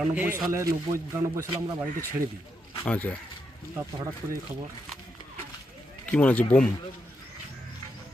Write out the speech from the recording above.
90 সালে, 90-92 সালে আমরা বাড়িটা ছেড়ে দিই। আচ্ছা। তারপর হঠাৎ করে এই খবর। কি মনে হচ্ছে, বোম?